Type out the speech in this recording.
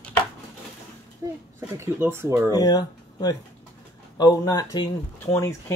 It's like a cute little swirl. Yeah, like old 1920s.